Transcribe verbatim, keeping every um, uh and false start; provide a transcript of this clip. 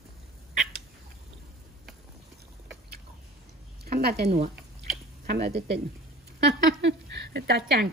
ខំដាក់តែនួខំដាក់តិចតិចតាចាំង។